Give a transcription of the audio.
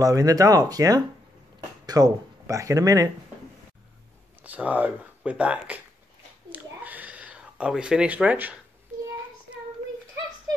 Glow in the dark, yeah? Cool. Back in a minute. So, we're back. Yeah. Are we finished, Reg? Yes, we've tested.